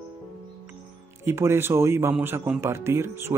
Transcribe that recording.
Y por eso hoy vamos a compartir su